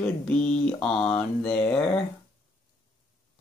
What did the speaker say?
Should be on there.